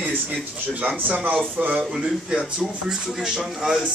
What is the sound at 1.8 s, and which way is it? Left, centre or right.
Speech, centre.